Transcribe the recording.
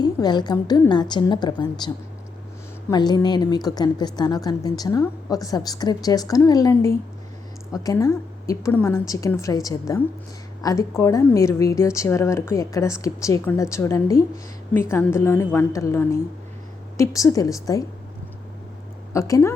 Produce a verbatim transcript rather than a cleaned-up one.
Welcome to నా చిన్న ప్రపంచం. మళ్ళీ నేను మీకు కనిపిస్తానో కనిపించనో ఒక సబ్స్క్రైబ్ చేసుకొని వెళ్ళండి, ఓకేనా? ఇప్పుడు మనం చికెన్ ఫ్రై చేద్దాం. అది కూడా మీరు వీడియో చివరి వరకు ఎక్కడ స్కిప్ చేయకుండా చూడండి. మీకు అందులోని వంటల్లోని టిప్స్ తెలుస్తాయి, ఓకేనా?